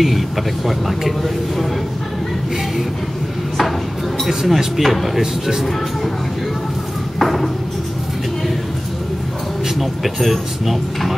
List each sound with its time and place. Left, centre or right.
0.0 s speech: centre
4.3 s speech: centre
5.2 s speech: centre
7.2 s a sound: centre
9.8 s speech: centre